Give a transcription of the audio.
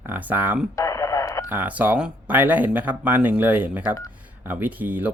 3 2ไปแล้วเห็นไหมครับ มา 1 เลยเห็นไหมครับวิธีลบ